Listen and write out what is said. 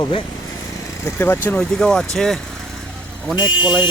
হবে। দেখতে পাচ্ছেন ওইদিকেও আছে অনেক কলাই।